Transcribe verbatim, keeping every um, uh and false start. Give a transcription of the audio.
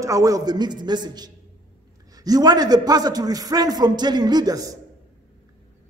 Aware of the mixed message. He wanted the pastor to refrain from telling leaders.